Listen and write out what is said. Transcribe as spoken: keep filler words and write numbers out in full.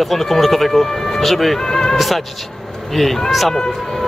Telefonu komórkowego, żeby wysadzić jej samochód.